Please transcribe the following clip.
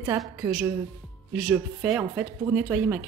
Étape que je fais en fait pour nettoyer ma